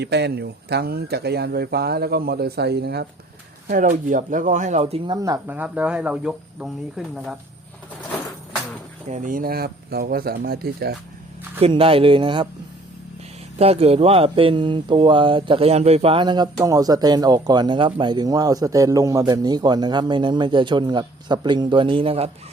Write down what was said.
แป้นอยู่ทั้งจักรยานไฟฟ้าแล้วก็มอเตอร์ไซค์นะครับ ให้เราเหยียบแล้วก็ให้เราทิ้งน้ำหนักนะครับ แล้วให้เรายกตรงนี้ขึ้นนะครับ แค่นี้นะครับ เราก็สามารถที่จะ ขึ้นได้เลยนะครับ ถ้าเกิดว่าเป็นตัวจักรยานไฟฟ้านะครับ ต้องเอา stand ออกก่อนนะครับ หมายถึงว่าเอา stand ลงมาแบบนี้ก่อนนะครับ ไม่นั้นมันจะชนกับสปริงตัวนี้นะครับ